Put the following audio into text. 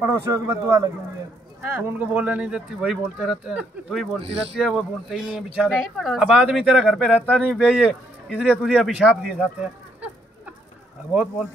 पड़ोसियों की बददुआ लगी हुई है, तो उनको बोलने नहीं देती, वही बोलते रहते हैं, तू ही बोलती रहती है, वो बोलते ही नहीं है बेचारे। अब आदमी तेरा घर पे रहता नहीं वे ये, इसलिए तुझे अभिशाप दिए जाते हैं। बहुत बोलते।